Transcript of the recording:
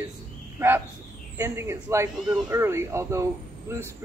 Is perhaps ending its life a little early, although Blue